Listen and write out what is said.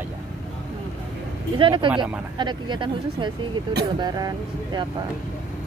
Aja. Bisa ada kegiatan khusus nggak sih gitu di Lebaran seperti apa?